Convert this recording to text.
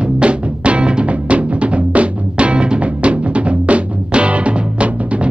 (no speech)